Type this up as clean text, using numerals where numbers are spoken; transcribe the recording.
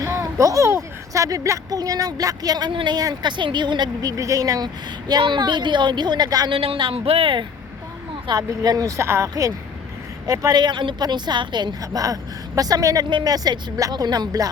Oo, sabi block po nyo ng block yung ano na yan kasi hindi ho nagbibigay ng yung video, hindi ho nag-ano ng number. Tama. Sabi ganun sa akin. Eh parehang ano pa rin sa akin. Basta may nagme-message, block ko ng block.